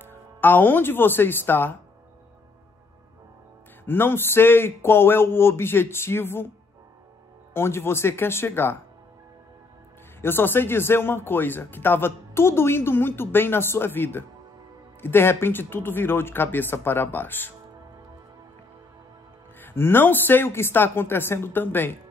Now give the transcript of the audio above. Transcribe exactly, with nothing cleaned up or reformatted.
aonde você está, não sei qual é o objetivo onde você quer chegar. Eu só sei dizer uma coisa, que estava tudo indo muito bem na sua vida e de repente tudo virou de cabeça para baixo. Não sei o que está acontecendo também.